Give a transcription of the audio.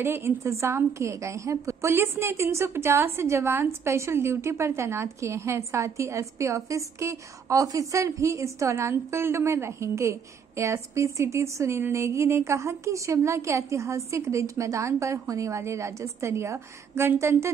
इंतजाम किए गए हैं। पुलिस ने 350 जवान स्पेशल ड्यूटी पर तैनात किए हैं। साथ ही एसपी ऑफिस के ऑफिसर भी इस दौरान फील्ड में रहेंगे। एएसपी सिटी सुनील नेगी ने कहा कि शिमला के ऐतिहासिक रिज मैदान पर होने वाले राज्य स्तरीय गणतंत्र।